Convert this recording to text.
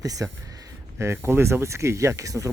Коли заводський якісно зроблений.